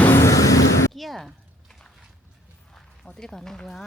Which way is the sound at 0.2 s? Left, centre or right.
Left.